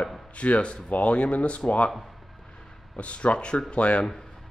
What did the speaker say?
Just volume in the squat, a structured plan.